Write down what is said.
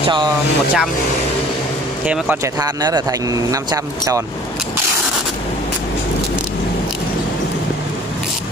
Cho 100, thêm cái con chổi than nữa là thành 500 tròn.